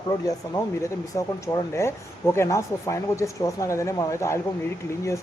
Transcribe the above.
Upload చేస్తాను, మీరైతే miss అవ్వకుండా చూడండి, ఓకేనా? సో ఫైనల్గా వచ్చేసి చూస్తున్నా కదండి, మనం అయితే oil pump neat clean.